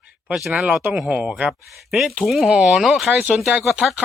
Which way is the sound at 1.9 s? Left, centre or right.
Centre.